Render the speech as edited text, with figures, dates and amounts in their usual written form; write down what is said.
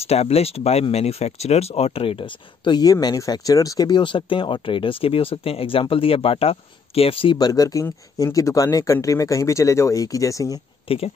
Established by manufacturers और traders. तो ये मैन्युफैक्चरर्स के भी हो सकते हैं और ट्रेडर्स के भी हो सकते हैं। एग्जाम्पल दिया बाटा, KFC, burger king, इनकी दुकानें कंट्री में कहीं भी चले जाओ एक ही जैसी हैं, ठीक है।